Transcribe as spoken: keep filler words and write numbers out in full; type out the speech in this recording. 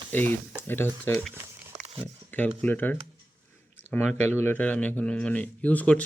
এই এটা হচ্ছে ক্যালকুলেটার, আমার ক্যালকুলেটার আমি এখনও মানে ইউজ করছি।